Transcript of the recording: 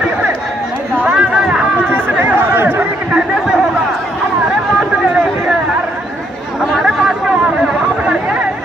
हमारे पास क्यों आ रहे हो?